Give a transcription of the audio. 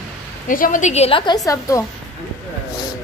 ह्याच्यामध्ये गेला काय सब तो?